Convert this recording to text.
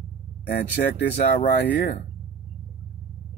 And check this out right here.